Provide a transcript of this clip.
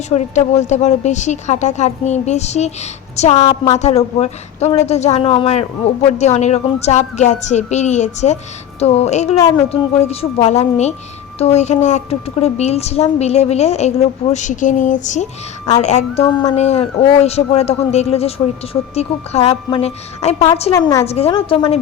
শরীরটা বলতে পারো বেশি খাটাখাটনি, বেশি চাপ মাথার ওপর। তোমরা তো জানো আমার উপর দিয়ে অনেক রকম চাপ গেছে, পেরিয়েছে, তো এগুলো আর নতুন করে কিছু বলার নেই। তো এখানে একটু একটু করে বিলছিলাম, বিলে বিলে এগুলো পুরো শিখে নিয়েছি। আর একদম মানে ও এসে পড়ে তখন দেখলো যে শরীরটা সত্যিই খুব খারাপ, মানে আমি পারছিলাম না আজকে, জানো তো, মানে।